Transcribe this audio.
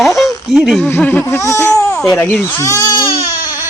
কি রে, এ রাগি দিছি।